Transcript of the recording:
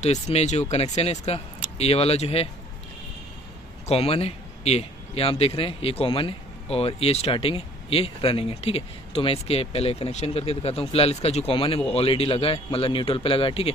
तो इसमें जो कनेक्शन है इसका, ये वाला जो है कॉमन है, ये आप देख रहे हैं ये कॉमन है और ये स्टार्टिंग है, ये रनिंग है, ठीक है। तो मैं इसके पहले कनेक्शन करके दिखाता हूँ। फिलहाल इसका जो कॉमन है वो ऑलरेडी लगा है, मतलब न्यूट्रल पे लगा है, ठीक है।